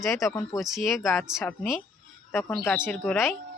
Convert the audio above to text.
যায় তখন পচিয়ে গাছ আপনি তখন গাছের গোড়ায়।